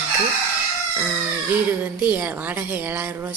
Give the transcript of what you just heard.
இருக்குது. வீடு வந்து வாடகை 7000 ரூபா.